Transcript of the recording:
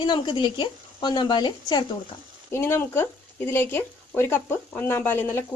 ഇനി നമുക്കിതിലേക്ക് ഒന്നാം പാല് ചേർത്ത് കൊടുക്കാം. ഇനി നമുക്ക് ഇതിലേക്ക് ഒരു കപ്പ് ഒന്നാം പാല്, നല്ല